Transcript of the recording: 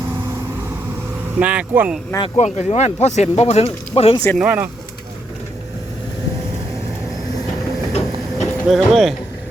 นากว้างนากว้างก็สิว่าพอเส้นบ่ถึงเส้นว่าเนาะ เลยครับเว้ย